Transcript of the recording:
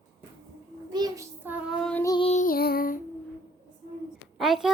Bir saniye.